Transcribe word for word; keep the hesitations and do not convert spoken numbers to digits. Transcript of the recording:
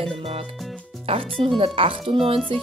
Dänemark. achtzehnhundertachtundneunzig.